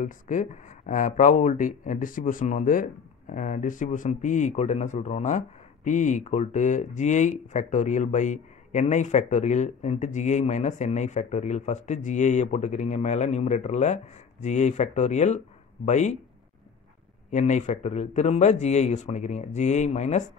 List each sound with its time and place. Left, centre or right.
0.0 s speech: left
17.3 s speech: left